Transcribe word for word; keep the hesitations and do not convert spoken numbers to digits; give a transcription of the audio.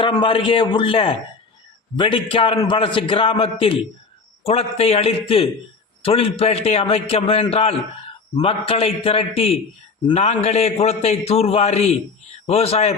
அருகே உள்ள வெடிக்காரன் வலசு கிராமத்தில் குளத்தை அழித்து தொழிற்பேட்டை அமைக்க முயன்றால் மக்களை திரட்டி நாங்களே குளத்தை தூர்வாரி விவசாய.